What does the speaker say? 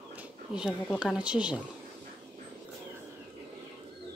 E já vou colocar na tigela.